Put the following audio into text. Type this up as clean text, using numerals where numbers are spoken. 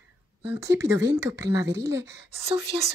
Un tiepido vento primaverile soffia.